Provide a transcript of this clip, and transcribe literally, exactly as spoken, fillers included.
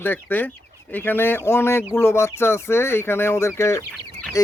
দেখতে। এখানে অনেকগুলো বাচ্চা আছে, এখানে ওদেরকে।